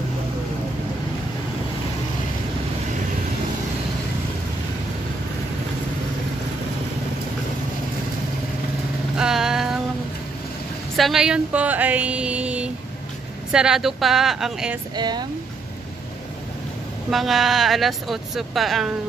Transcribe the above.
Sa ngayon po ay sarado pa ang SM. Mga alas 8 pa ang